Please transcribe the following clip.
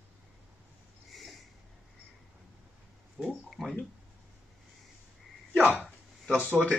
Oh, guck mal hier. Ja, das sollte